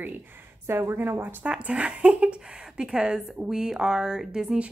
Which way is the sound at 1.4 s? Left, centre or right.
Right.